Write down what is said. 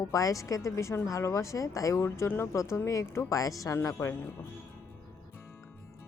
ও পায়েস খেতে ভীষণ ভালোবাসে, তাই ওর জন্য প্রথমে একটু পায়েস রান্না করে নেব।